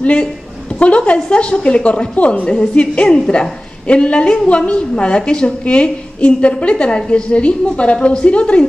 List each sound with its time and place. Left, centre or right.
0.0 s a woman's voice: left